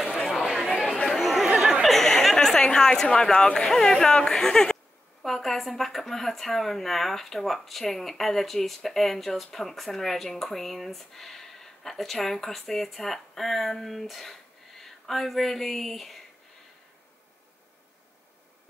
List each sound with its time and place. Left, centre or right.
0.4 s chatter: centre
0.8 s chatter: left
1.1 s chatter: centre
1.9 s a sound: centre
3.1 s speech: centre